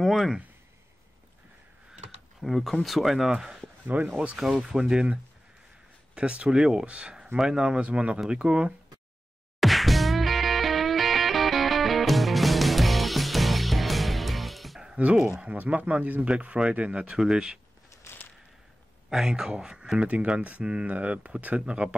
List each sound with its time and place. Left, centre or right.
0.0 s speech: centre
2.4 s speech: centre
3.6 s a sound: right
4.2 s speech: right
4.5 s speech: centre
6.1 s speech: right
9.6 s music: centre
15.2 s speech: right
18.1 s a sound: left
19.0 s speech: centre